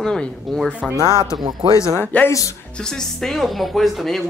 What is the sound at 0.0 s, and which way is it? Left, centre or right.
Speech, centre.